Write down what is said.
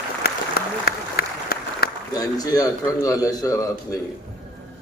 त्यांची आठवण झाल्याशिवाय राहत नाही.